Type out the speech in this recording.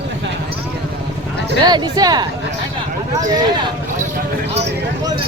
ஏய் டிசே.